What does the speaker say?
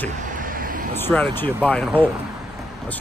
A strategy of buy and hold. A